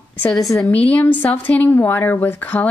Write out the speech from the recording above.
So this is a medium self-tanning water with color.